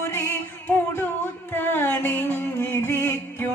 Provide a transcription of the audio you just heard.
ഉടുത്തണിഞ്ഞിരിക്കും.